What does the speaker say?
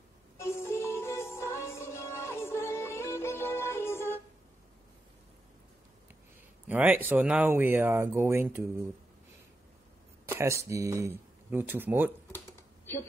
Alright, so now we are going to test the Bluetooth mode.